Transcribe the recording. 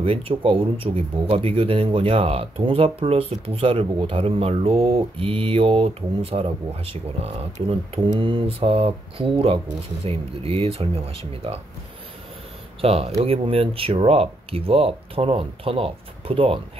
왼쪽과 오른쪽이 뭐가 비교되는 거냐? 동사 플러스 부사를 보고 다른 말로 이어 동사라고 하시거나 또는 동사구라고 선생님들이 설명하십니다. 자, 여기 보면 cheer up, give up, turn on, turn off, put on,